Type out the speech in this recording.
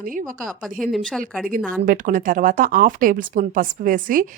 ఒక 15 నిమిషాలు కడిగి నానబెట్టుకున్న తర్వాత half table spoon పసుపు వేసి